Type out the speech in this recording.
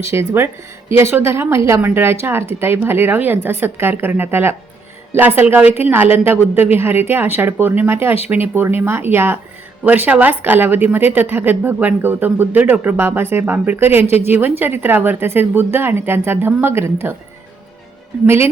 शेजवळ, यशोधरा महिला मंडळाच्या आरतीताई भालेराव यांचा सत्कार करण्यात आला. लासलगाव येथील नालंदा बुद्ध विहार येथे आषाढ पौर्णिमा ते अश्विनी पौर्णिमा या वर्षावास कालावधीमध्ये तथागत भगवान गौतम बुद्ध, डॉक्टर बाबासाहेब आंबेडकर यांच्या जीवनचरित्रावर तसेच बुद्ध आणि त्यांचा धम्मग्रंथ मिलिंद.